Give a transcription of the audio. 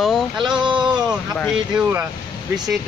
Hello, happy to visit.